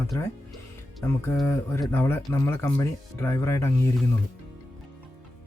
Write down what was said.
മാത്രമേ നമുക്ക് നമ്മളെ കമ്പനി ഡ്രൈവറായിട്ട് അംഗീകരിക്കുന്നുള്ളൂ.